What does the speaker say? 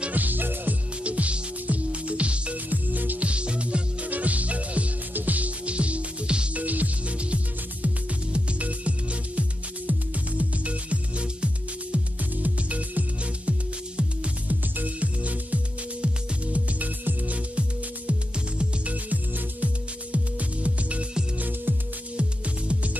(no speech)